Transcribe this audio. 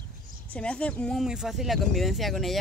Se me hace muy muy fácil la convivencia con ella.